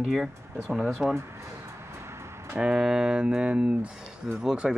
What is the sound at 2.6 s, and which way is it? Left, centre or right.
Speech, centre.